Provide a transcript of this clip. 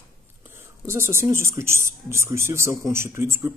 Os raciocínios discursivos são constituídos por